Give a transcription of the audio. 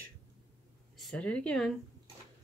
Said it again.